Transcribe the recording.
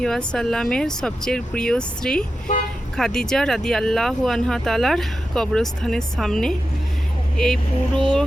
ওয়াসাল্লামের সবচেয়ে প্রিয় স্ত্রী খাদিজা রাদিয়াল্লাহু আনহা তালার কবরস্থানের সামনে। এই পুরো